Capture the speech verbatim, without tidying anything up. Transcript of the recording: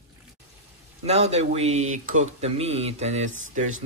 Now that we cooked the meat and it's there's